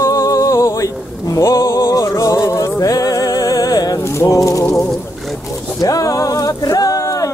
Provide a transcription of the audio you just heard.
Ой, Морозенко, вся.